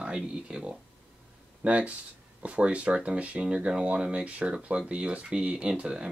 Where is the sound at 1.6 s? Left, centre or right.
Right.